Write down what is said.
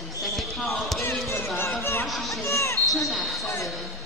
Second call, Aiden LaBeouf of Washington to mat 7.